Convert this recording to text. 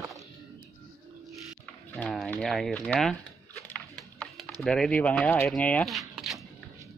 Nah, ini airnya sudah ready Bang ya, airnya ya.